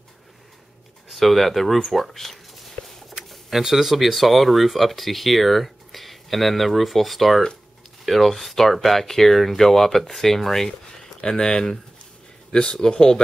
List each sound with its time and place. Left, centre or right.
1.1 s a sound: centre
3.4 s speech: centre
11.1 s speech: left